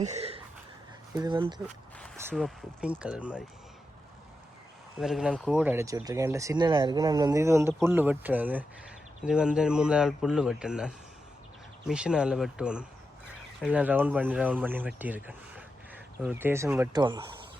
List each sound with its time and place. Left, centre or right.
0.0 s a sound: right
1.1 s speech: centre
1.6 s speech: centre
4.9 s speech: centre